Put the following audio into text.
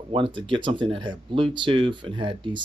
Wanted to get something that had Bluetooth and had DC